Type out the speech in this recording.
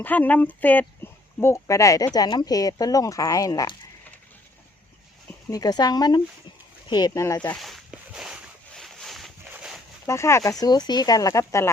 พันธุ์นำเฟซบุ๊กก็ได้เด้อจ้ะ นำเพจเพิ่นลงขายนั่นล่ะ นี่ก็สั่งมานำเพจนั่นล่ะจ้ะ ราคาก็สูสีกันล่ะกับตลาด